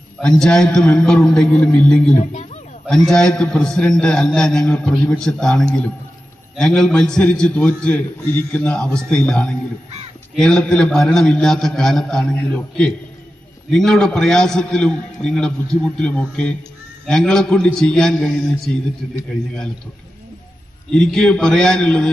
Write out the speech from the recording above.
Panchayat member ഉണ്ടെങ്കിലും ഇല്ലെങ്കിലും, panchayat president അല്ല, ഞങ്ങൾ പ്രതിപക്ഷത്താണെങ്കിലും, ഞങ്ങൾ മത്സരിച്ച് തോറ്റ് ഇരിക്കുന്ന അവസ്ഥയിലാണെങ്കിലും, കേരളത്തിലെ ഭരണമില്ലാത്ത കാലത്താണെങ്കിലും ഒക്കെ നിങ്ങളുടെ പ്രയാസത്തിലും നിങ്ങളുടെ ബുദ്ധിമുട്ടിലുമൊക്കെ ഞങ്ങളെ കൊണ്ട് ചെയ്യാൻ കഴിയുന്നത് ചെയ്തിട്ടുണ്ട് കഴിഞ്ഞ കാലത്തൊക്കെ. എനിക്ക് പറയാനുള്ളത്.